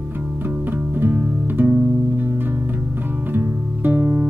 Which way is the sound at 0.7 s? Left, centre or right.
Right.